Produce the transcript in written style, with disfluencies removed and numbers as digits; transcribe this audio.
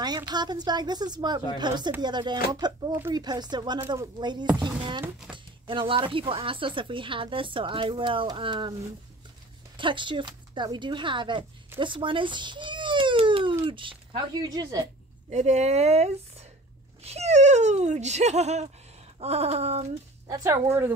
Giant Poppins bag. This is what we posted the other day, and we'll repost it. One of the ladies came in, and a lot of people asked us if we had this, so I will text you that we do have it. This one is huge. How huge is it? It is huge. That's our word of the